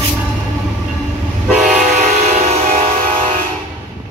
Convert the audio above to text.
(no speech)